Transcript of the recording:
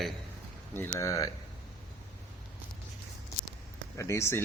นี่เลย อันนี้ซี